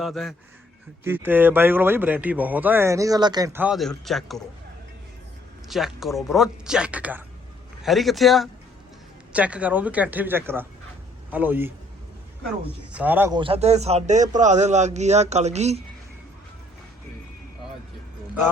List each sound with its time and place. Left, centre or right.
0.0 s speech: centre
5.6 s speech: centre
12.9 s a man's voice: centre; by 15.8 s right